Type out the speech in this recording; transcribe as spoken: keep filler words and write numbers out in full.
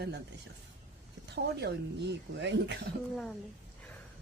한다는 뜻이었어. 털이 언니 고양이가. 신기하네.